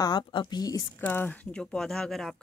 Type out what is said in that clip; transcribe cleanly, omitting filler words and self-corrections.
आप अभी इसका जो पौधा अगर आपका